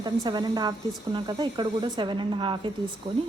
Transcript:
7.5 తీసుకున్నాం కదా, ఇక్కడ కూడా 7.5 తీసుకొని.